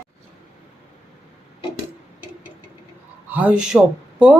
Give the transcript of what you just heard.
हाय शप्पथ.